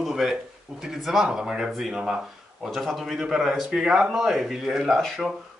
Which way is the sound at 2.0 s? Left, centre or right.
Centre.